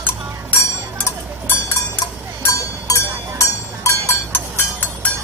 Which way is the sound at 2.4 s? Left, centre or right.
Left.